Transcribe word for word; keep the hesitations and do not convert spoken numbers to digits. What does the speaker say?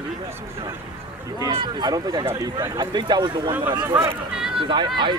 You can't. I don't think I got beat then. I think that was the one that I scored on. Because I, I